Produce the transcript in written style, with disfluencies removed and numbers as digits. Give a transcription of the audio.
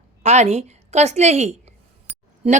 आणि कसलेही.